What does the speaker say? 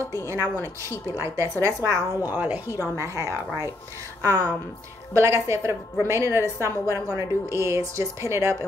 And I want to keep it like that. So that's why I don't want all that heat on my hair, right? But like I said, for the remaining of the summer, what I'm going to do is just pin it up and